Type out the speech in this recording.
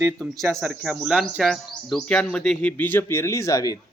तुमच्यासारख्या मुलांच्या डोक्यांमध्ये हे बीज पेरली जावेत.